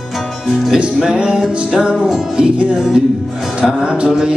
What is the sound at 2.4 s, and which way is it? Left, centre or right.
Speech, right.